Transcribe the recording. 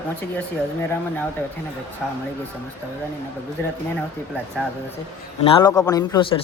પહોંચી ગયા છીએ અજમેરામાં ને આવતા વખતે ને ભાઈ ચા મળી ગઈ છે મસ્ત મજાની. ને આપણે ગુજરાતીને એને સૌથી પેલા ચા જોઈએ છે અને આ લોકો પણ ઇન્ફ્લુએન્સર.